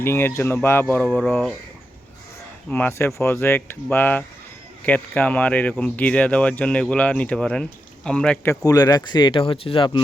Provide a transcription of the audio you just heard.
বিল্ডিংয়ের জন্য বা বড় বড় মাছের প্রজেক্ট বা ক্ষেত কামার এরকম গিরা দেওয়ার জন্য এগুলা নিতে পারেন। আমরা একটা কুলে রাখছি, এটা হচ্ছে যে আপনার।